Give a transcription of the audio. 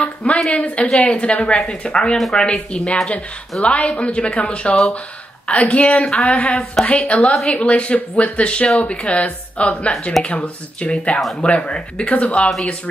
My name is MJ and today we're reacting to Ariana Grande's Imagine live on the Jimmy Kimmel Show. Again, I have a love-hate relationship with the show because, oh, not Jimmy Kimmel, this is Jimmy Fallon, whatever. Because of obvious